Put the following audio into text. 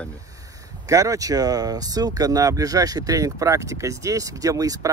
Короче, ссылка на ближайший тренинг «Практика» здесь, где мы